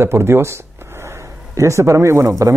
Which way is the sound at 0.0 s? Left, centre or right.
Right.